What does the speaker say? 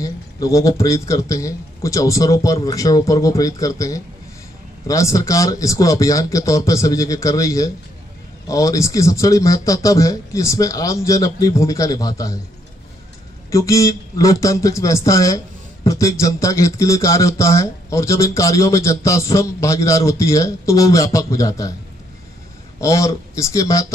हैं, लोगों को प्रेरित करते हैं, कुछ अवसरों पर वृक्षारोपण को प्रेरित करते हैं। राज्य सरकार इसको अभियान के तौर पर सभी जगह कर रही है और इसकी सबसे बड़ी महत्ता तब है कि इसमें आम जन अपनी भूमिका निभाता है, क्योंकि लोकतांत्रिक व्यवस्था है, प्रत्येक जनता के हित के लिए कार्य होता है और जब इन कार्यों में जनता स्वयं भागीदार होती है तो वो व्यापक हो जाता है। और इसके महत्ता।